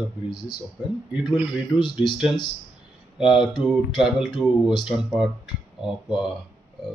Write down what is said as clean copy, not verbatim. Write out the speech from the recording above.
The bridge is open. It will reduce distance to travel to western part of